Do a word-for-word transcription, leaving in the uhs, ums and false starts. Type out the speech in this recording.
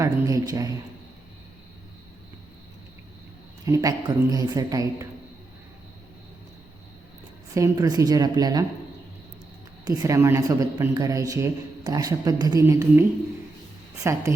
काढून घ्यायची आहे आणि पॅक करून घ्यायचं tight. Same procedure आपल्याला तिसऱ्या मण्यासोबत पण करायची आहे. तर अशा पद्धतीने तुम्ही सातही.